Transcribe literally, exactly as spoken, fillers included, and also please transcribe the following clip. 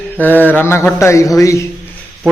রান্নাঘরটা এইভাবেই।